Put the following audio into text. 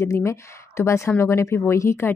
जल्दी में, तो बस हम लोगों ने फिर वही कट।